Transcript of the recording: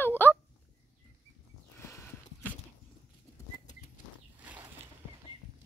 Oh.